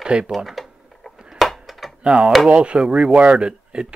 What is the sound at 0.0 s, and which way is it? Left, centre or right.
Speech, right.